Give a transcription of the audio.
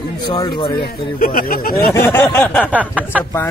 Insult गरे जस्तै भयो। ठिक छ।